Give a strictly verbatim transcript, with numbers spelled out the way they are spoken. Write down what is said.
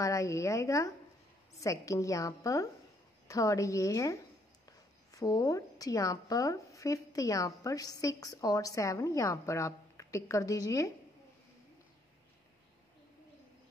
हमारा ये आएगा, सेकंड यहाँ पर, थर्ड ये है, फोर्थ यहाँ पर, फिफ्थ यहाँ पर, सिक्स और सेवन यहाँ पर आप टिक कर दीजिए।